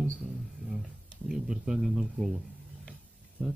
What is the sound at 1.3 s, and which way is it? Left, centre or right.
Speech, centre.